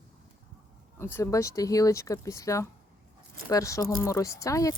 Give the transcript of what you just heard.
Оце, бачите, гілочка після першого морозця.